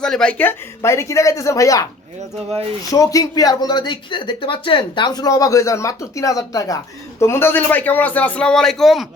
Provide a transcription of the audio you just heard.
আলী ভাইকে। বাইরে কি দেখাইতেছেন ভাইয়া? এটা তো ভাই শৌখিন পেয়ার। বন্ধুরা দেখতে দেখতে পাচ্ছেন, দাম শুনে অবাক হয়ে যাবেন, মাত্র 3000 টাকা। তো মুমতাজ আলী ভাই কেমন আছেন? আসসালামু আলাইকুম।